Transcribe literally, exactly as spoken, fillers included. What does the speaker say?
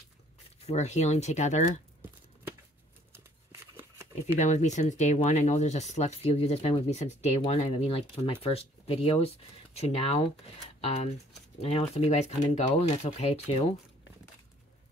We're healing together. If you've been with me since day one, I know there's a select few of you that's been with me since day one. I mean, like from my first videos to now. Um, I know some of you guys come and go, and that's okay too.